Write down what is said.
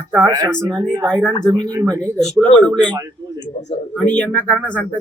आता शासनाने गायरान जमिनींमध्ये घरकुलं बनवले आणि यांना कारण सांगतात.